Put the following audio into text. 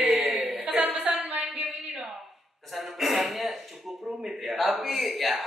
Kesan-pesan main game ini dong. Kesan pesannya cukup rumit ya. Tapi ya.